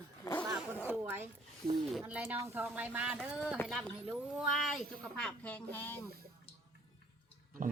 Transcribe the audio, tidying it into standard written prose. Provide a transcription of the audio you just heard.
ป้าคนสวย เงินไหลนองทองไหลมาเด้อ ให้ร่ำให้รวย สุขภาพแข็งแรง